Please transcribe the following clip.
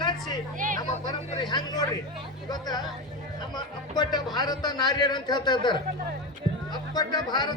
ನಮ್ಮ ಪರಂಪರೆ ಹೆಂಗ್ ನೋಡ್ರಿ, ಇವತ್ತ ನಮ್ಮ ಅಪ್ಪಟ ಭಾರತ ನಾರ್ಯರು ಅಂತ ಹೇಳ್ತಾ ಇದ್ದಾರೆ. ಅಪ್ಪಟ ಭಾರತ.